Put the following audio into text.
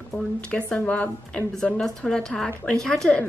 Und gestern war ein besonders toller Tag. Und ich hatte im